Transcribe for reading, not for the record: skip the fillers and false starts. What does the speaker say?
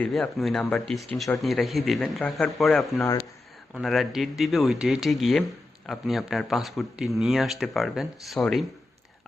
দেবে, আপনি ওই নাম্বারটি স্ক্রিনশট নিয়ে রেখে দেবেন। রাখার পরে আপনার ওনারা ডেট দিবে, ওই ডেটে গিয়ে আপনি আপনার পাসপোর্টটি নিয়ে আসতে পারবেন। সরি।